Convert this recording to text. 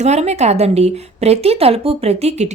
ద్వారమే కాదండి, ప్రతి తలుపు, ప్రతి కిటికీ.